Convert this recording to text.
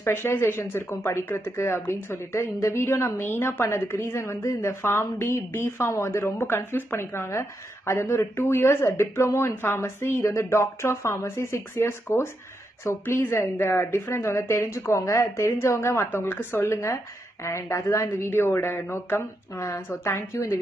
Specialisations இருக்கும் படிக்கிறதுக்கு அப்படின்னு சொல்லிட்டு. இந்த வீடியோ நான் மெயினாக பண்ணதுக்கு ரீசன் வந்து இந்த form D, D form வந்து ரொம்ப கன்ஃபியூஸ் பண்ணிக்கிறாங்க. அது வந்து ஒரு 2 years diploma in pharmacy, இது வந்து doctor of pharmacy, 6 years course. So please இந்த டிஃப்ரென்ஸ் வந்து தெரிஞ்சுக்கோங்க, தெரிஞ்சவங்க மற்றவங்களுக்கு சொல்லுங்க. அண்ட் அதுதான் இந்த வீடியோவோட நோக்கம். So thank you. இந்த.